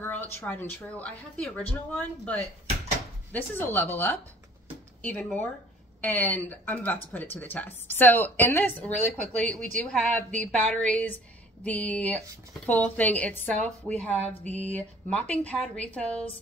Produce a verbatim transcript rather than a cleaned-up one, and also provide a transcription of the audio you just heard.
Girl Tried and True. I have the original one, but this is a level up even more, and I'm about to put it to the test. So in this, really quickly, we do have the batteries, the full thing itself. We have the mopping pad refills.